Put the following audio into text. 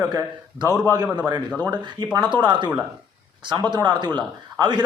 ദൗർഭാഗ്യം എന്ന് പറയേണ്ടിയിരിക്കും. അതുകൊണ്ട് ഈ പണത്തോട് ആർത്തിയുള്ള, സമ്പത്തിനോട് ആർത്തിയുള്ള, അവിഹിത